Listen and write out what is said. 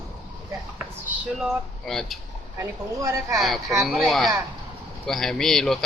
จะชูรส อันนี้ผงนัวด้วยค่ะ ผงนัว ขาดบ่ได้ค่ะ เพื่อให้มีรส